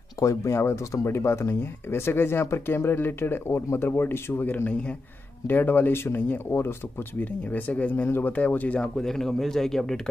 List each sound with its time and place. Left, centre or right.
0.2 s speech: left
8.9 s speech: centre